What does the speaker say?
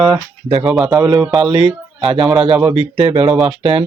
দেখো বাতাবি লেবু পারলি, আজ আমরা যাব বিকতে বেড়ো বাস স্ট্যান্ড।